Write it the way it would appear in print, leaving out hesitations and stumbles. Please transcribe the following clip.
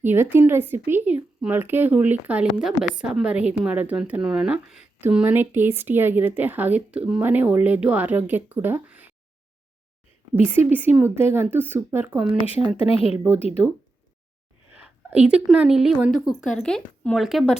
ಇವತ್ತಿನ ರೆಸಿಪಿ ಮೊಳಕೆ ಹುರುಳಿಕಾಳಿಂದ ಬಸ್ಸಾಂಬಾರು ಹೇಗೆ ಮಾಡೋದು ಅಂತ ನೋಡೋಣ. ತುಂಬಾ ಟೇಸ್ಟಿಯಾಗಿರುತ್ತೆ, ಹಾಗೆ ತುಂಬಾ ಒಳ್ಳೆಯದು ಆರೋಗ್ಯಕ್ಕೆ ಕೂಡ. ಬಿಸಿ ಬಿಸಿ ಮುದ್ದೆಗಂತೂ ಸೂಪರ್ ಕಾಂಬಿನೇಷನ್ ಅಂತಲೇ ಹೇಳ್ಬೋದು ಇದು. ಇದಕ್ಕೆ ನಾನಿಲ್ಲಿ ಒಂದು ಕುಕ್ಕರ್ಗೆ ಮೊಳಕೆ.